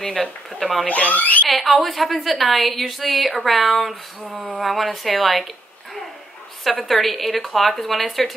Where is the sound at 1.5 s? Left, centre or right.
Centre.